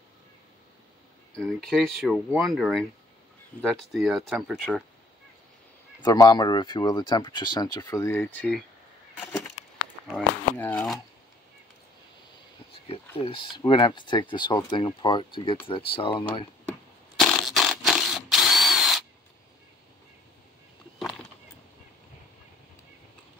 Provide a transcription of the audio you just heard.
And in case you're wondering, that's the temperature thermometer, if you will, the temperature sensor for the AT. All right, now let's get this. We're gonna have to take this whole thing apart to get to that solenoid.